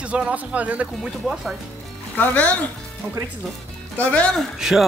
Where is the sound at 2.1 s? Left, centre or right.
Left.